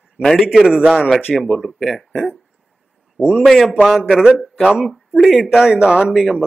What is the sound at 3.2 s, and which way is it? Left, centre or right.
Speech, centre.